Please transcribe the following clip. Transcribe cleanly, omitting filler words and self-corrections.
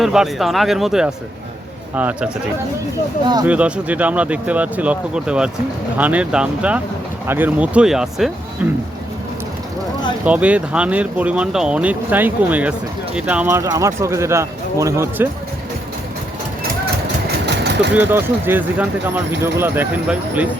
বাড়ছে তাও না, আগের মতোই আছে। আচ্ছা আচ্ছা, ঠিক। প্রিয় দর্শক, যেটা আমরা দেখতে পাচ্ছি, লক্ষ্য করতে পারছি, ধানের দামটা আগের মতোই আছে, তবে ধানের পরিমাণটা অনেকটাই কমে গেছে। এটা আমার আমার চোখে যেটা মনে হচ্ছে। তো প্রিয় দর্শক, যে যেখান থেকে আমার ভিডিওগুলো দেখেন ভাই, প্লিজ।